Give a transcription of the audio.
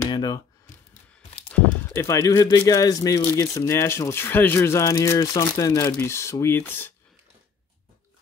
Fernando. If I do hit big guys, maybe we get some national treasures on here or something. That would be sweet.